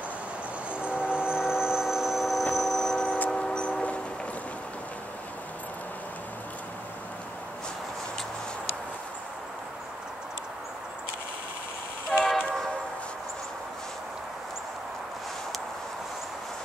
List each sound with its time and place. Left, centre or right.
0.7 s train: right; by 4.0 s left
12.1 s train: centre